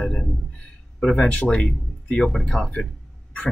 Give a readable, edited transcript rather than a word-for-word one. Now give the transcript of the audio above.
But eventually the OpenCockpit